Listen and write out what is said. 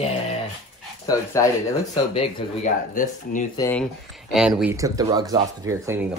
Yeah. So excited. It looks so big because we got this new thing and we took the rugs off because we were cleaning the